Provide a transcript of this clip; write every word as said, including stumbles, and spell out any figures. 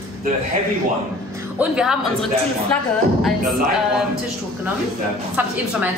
The heavy one. Und wir haben unsere coole Flagge als äh, Tischtuch genommen. Das habe ich eben schon mal.